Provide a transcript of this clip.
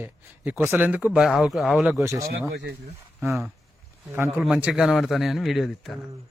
ఈ కొసలు ఎందుకు ఆవులకు కోసేసినావా? కంకులు మంచిగా కనబడతాయి అని వీడియో తీస్తాను.